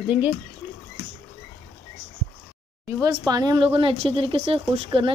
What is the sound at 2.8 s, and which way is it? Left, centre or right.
Speech, centre.